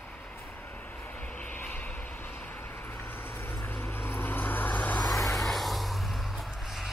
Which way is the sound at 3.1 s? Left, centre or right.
Left.